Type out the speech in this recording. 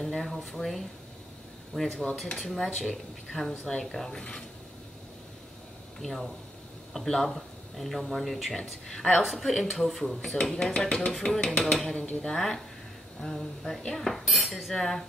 In there, hopefully. When it's wilted too much, it becomes like, you know, a blub and no more nutrients. I also put in tofu, so if you guys like tofu, then go ahead and do that. But yeah, this is